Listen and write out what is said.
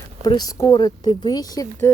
Прискорити вихід.